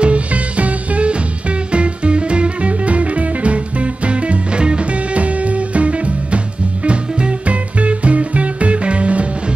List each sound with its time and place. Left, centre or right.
0.0 s music: right